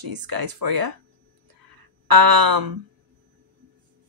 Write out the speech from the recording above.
These guys for you.